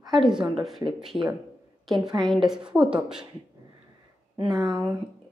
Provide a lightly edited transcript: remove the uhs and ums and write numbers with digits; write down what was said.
Horizontal flip here. You can find as fourth option. Now